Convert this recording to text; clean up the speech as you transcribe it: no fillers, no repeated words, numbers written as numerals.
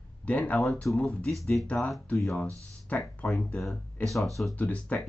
Then I want to move this data to your stack pointer, so to the stack.